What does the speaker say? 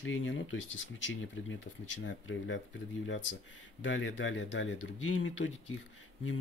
Ну, то есть исключение предметов начинает предъявляться. Далее, далее, далее другие методики, их.